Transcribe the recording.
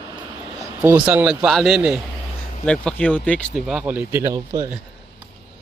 Pusang nagpaanin eh. Nagpa-cutix, di ba? Kulay dilaw pa eh.